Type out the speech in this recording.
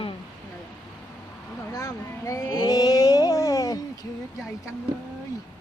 หนึ่งสองสามนี่ เค้กใหญ่จังเลย